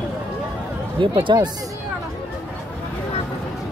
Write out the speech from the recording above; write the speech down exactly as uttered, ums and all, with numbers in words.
ये पचास।